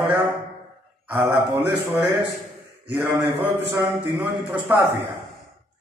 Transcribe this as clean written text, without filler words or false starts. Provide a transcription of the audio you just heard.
Ώρα, αλλά πολλές φορές ειρωνευόντουσαν την όλη προσπάθεια.